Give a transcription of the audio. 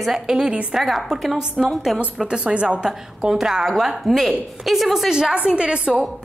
Ele iria estragar, porque não temos proteções alta contra a água nele. E se você já se interessou